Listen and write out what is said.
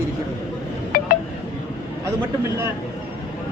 இருக்கிறது. அது மட்டும் இல்லை.